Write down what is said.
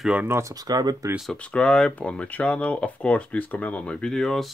If you are not subscribed, please subscribe on my channel. Of course, please comment on my videos.